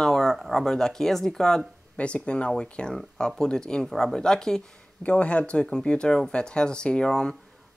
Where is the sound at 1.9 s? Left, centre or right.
Left.